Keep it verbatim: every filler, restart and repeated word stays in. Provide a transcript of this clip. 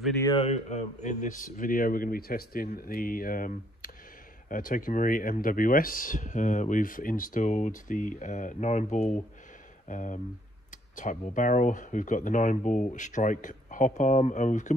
Video. Um, in this video we're going to be testing the um, uh, Tokyo Marui M W S. Uh, we've installed the uh, nine ball um, tight bore barrel, we've got the nine ball strike hop arm, and we've